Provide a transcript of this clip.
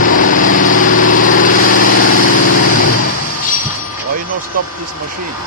Why you not stop this machine?